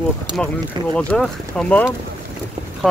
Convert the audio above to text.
Oxutmaq mümkün olacaq, amma.